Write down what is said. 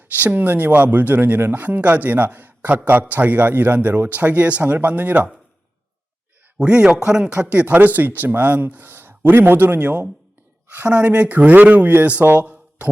심는 이와 물주는 이는 한 가지이나 각각 자기가 일한 대로 자기의 상을 받느니라. 우리의 역할은 각기 다를 수 있지만 우리 모두는요, 하나님의 교회를 위해서